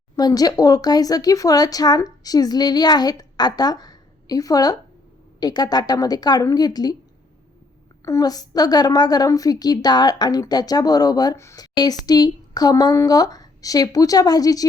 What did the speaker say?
म्हणजे ओळखायचं की फळं छान शिजलेली आहेत. आता ही फळं एका ताटामध्ये काढून घेतली. मस्त गरमागरम फिकी डाळ आणि त्याच्याबरोबर टेस्टी खमंग शेपूच्या भाजीची.